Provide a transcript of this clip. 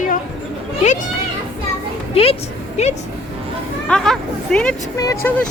Geç. Geç. Geç. Aa, Zeynep çıkmaya çalışıyor.